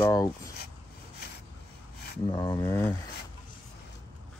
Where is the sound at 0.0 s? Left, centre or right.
Centre.